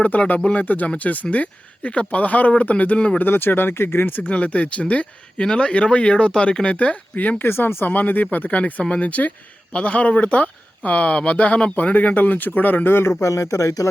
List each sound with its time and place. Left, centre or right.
0.0 s speech: left
0.6 s speech: left
3.2 s speech: left
4.2 s speech: left
7.4 s speech: left
13.2 s speech: left